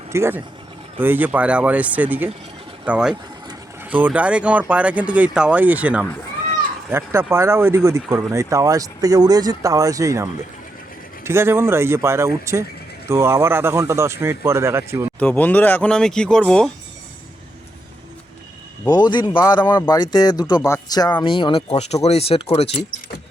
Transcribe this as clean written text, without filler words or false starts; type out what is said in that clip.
ঠিক আছে? তো এই যে পায়রা আবার এসছে এদিকে তাওয়ায়। তো ডাইরেক্ট আমার পায়রা কিন্তু এই তাওয়াই এসে নামবে, একটা পায়রাও এদিক ওদিক করবে না, এই তাওয়া থেকে উড়ে এসে তাওয়া এসেই নামবে। ঠিক আছে বন্ধুরা, এই যে পায়রা উঠছে। তো আবার আধা ঘন্টা 10 মিনিট পরে দেখাচ্ছি। তো বন্ধুরা এখন আমি কি করব, বহুদিন বাদ আমার বাড়িতে দুটো বাচ্চা আমি অনেক কষ্ট করেই সেট করেছি।